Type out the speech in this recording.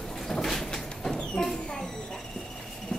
下に参ります。